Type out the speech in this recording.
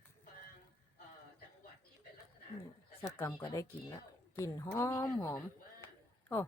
เนี่ย สักกำก็ได้กิ๋นละ กลิ่นหอมหอม โอ้